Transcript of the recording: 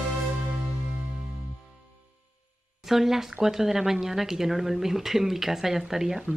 Son las 4 de la mañana, que yo normalmente en mi casa ya estaría